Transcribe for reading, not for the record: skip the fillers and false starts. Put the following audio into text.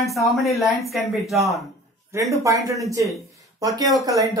How many lines can be drawn? రెండు పాయింట్ల నుంచి ఒకే ఒక్క లైన్.